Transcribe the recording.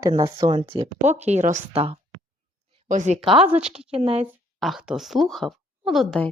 На сонці, поки й розтав. Ось і казочки кінець, а хто слухав, молодець.